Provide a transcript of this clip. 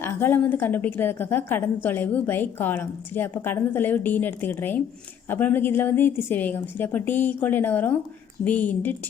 அகலம் வந்து கண்டுபிடிக்கிறதுக்காக கடந்த தொலைவு பை காலம். சரி, அப்போ கடந்த தொலைவு டின்னு எடுத்துக்கிட்டேன். அப்போ நம்மளுக்கு இதில் வந்து திசைவேகம். சரி, அப்போ டி ஈக்குவல் என்ன வரும்? We into D.